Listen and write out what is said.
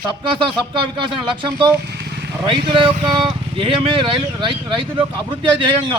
సబ్కా సాత్ సబ్కా వికాస్ అనే లక్ష్యంతో రైతుల యొక్క ధ్యేయమే రైతుల యొక్క అభివృద్ధి ధ్యేయంగా.